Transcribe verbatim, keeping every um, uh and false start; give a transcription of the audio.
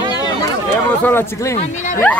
Tenemos solo a Chiclín.